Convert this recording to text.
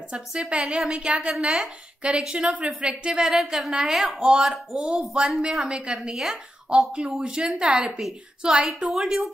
सबसे पहले हमें क्या करना है? Correction of refractive error करना है और O1 में हमें करनी है occlusion therapy. So I told you.